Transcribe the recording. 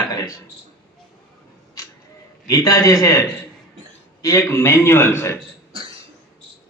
કરે છે. ગીતા જે છે એ એક મેન્યુઅલ છે.